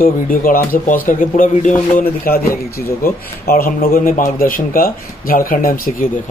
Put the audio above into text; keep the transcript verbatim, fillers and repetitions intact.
Video को आराम से पॉज करके पूरा वीडियो में हम लोगों ने दिखा दिया कि चीज़ों को, और हम लोगों ने मार्गदर्शन का झारखंड M C Q देखा।